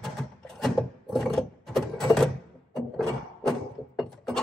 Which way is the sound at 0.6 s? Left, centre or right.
Centre.